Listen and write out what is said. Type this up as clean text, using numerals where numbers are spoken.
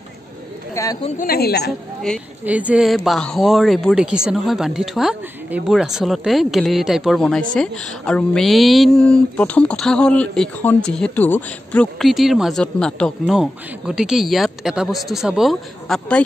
কোন কোন আহিলা? এই যে বাঁহৰ এইবোৰ দেখিছে নহয় বান্ধি থোৱা, এইবোৰ আচলতে গেলেৰী টাইপৰ বনাইছে। আৰু মেইন প্ৰথম কথা হ'ল, এইখন যিহেতু প্ৰকৃতিৰ মাজত নাটক ন, গতিকে ইয়াত এটা বস্তু চাব, আটাই।